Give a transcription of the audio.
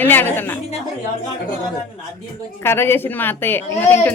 నేనే అడుగుతున్నా. కర్ర చేసింది మా అత్తయ్య, ఇంకా తింటుంది.